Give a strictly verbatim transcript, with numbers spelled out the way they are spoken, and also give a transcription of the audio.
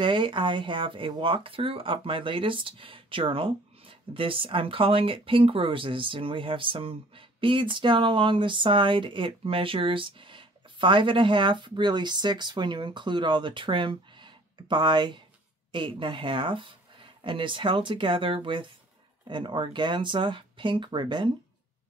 Today I have a walkthrough of my latest journal. This, I'm calling it Pink Roses, and we have some beads down along the side. It measures five and a half, really six when you include all the trim, by eight and a half, and is held together with an organza pink ribbon.